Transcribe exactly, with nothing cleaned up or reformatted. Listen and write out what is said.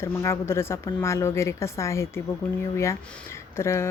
तर मग अगोदरच आपण माल वगैरे कसा आहे ते बघून येऊया. तर.